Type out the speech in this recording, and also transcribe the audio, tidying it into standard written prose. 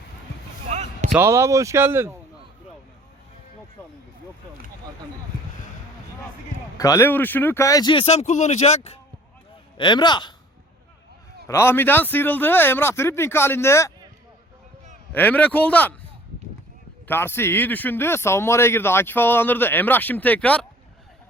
Sağ ol abi, hoş geldin. Kale vuruşunu Kaya GSM kullanacak. Emrah. Rahmi'den sıyrıldı. Emrah dribbling halinde. Emre koldan. Tersi iyi düşündü. Savunma araya girdi. Akif havalandırdı. Emrah şimdi tekrar.